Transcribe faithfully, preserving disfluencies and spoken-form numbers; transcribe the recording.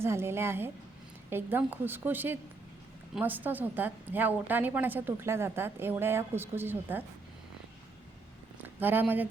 झालेल्या आहेत. एकदम खुसखुशीत मस्तच होतात. ह्या ओटाने पण अशा तुटल्या जातात, एवढ्या या खुसखुशीत होतात. घरामध्ये.